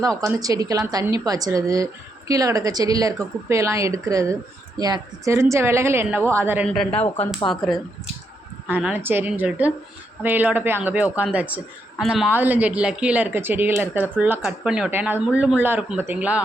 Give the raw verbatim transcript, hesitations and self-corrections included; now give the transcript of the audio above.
தான் உட்காந்து செடிக்கெல்லாம் தண்ணி பாய்ச்சிறது, கீழே கிடக்க செடியில் இருக்க குப்பையெல்லாம் எடுக்கிறது, எனக்கு தெரிஞ்ச வேலைகள் என்னவோ அதை ரெண்டு ரெண்டாக உட்காந்து பார்க்குறது. அதனால் சரின்னு சொல்லிட்டு அவைகளோட போய் அங்கே போய் உட்காந்தாச்சு. அந்த மாதுளஞ்செடியில் கீழே இருக்க செடிகளில் இருக்கிறத ஃபுல்லாக கட் பண்ணி விட்டேன். ஏன்னா அது முள் முள்ளாக இருக்கும் பார்த்தீங்களா?